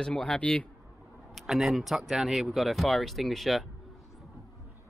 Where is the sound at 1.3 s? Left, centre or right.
Centre.